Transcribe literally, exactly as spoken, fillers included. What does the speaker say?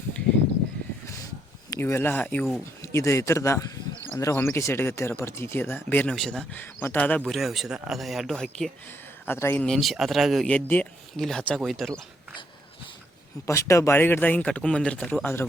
ಇವೆಲ್ಲ ಇವು ಇದು ಇದ್ರದ ಅಂದ್ರೆ ಹೊಮಿಕೆ ಸೆಡ್ಗತ್ತರ ಪದ್ಧತಿ ಅದ ಬೇರಿನ ಔಷಧ ಮತ್ತು ಅದು ಬುರೆ ಔಷಧ. ಅದು ಎರಡು ಹಾಕಿ ಅದ್ರಾಗ ನೆನ್ಸಿ ಅದ್ರಾಗ ಎದ್ದಿ ಇಲ್ಲಿ ಹಚ್ಚಕ್ಕೆ ಒಯ್ತಾರೆ. ಫಸ್ಟ್ ಬಾಳೆ ಗಿಡದಾಗ ಹಿಂಗೆ ಕಟ್ಕೊಂಬಂದಿರ್ತಾರೆ ಅದ್ರ.